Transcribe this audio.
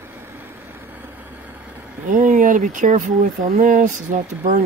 The thing you got to be careful with on this is not to burn